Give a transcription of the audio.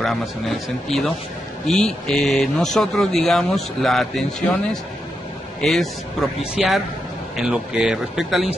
Programas en ese sentido y nosotros, digamos, la atención es propiciar en lo que respecta a la